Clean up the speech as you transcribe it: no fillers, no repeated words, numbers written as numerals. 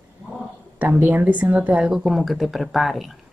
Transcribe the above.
También diciéndote algo como que te prepare.